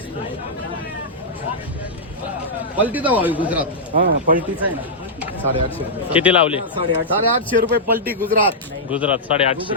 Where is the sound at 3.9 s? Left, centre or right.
Right.